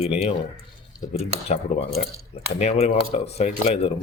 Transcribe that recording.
விரும்பி சாப்பிடுவாங்க. இந்த கன்னியாகுமரி மாவட்ட சைடில் இது ரொம்ப.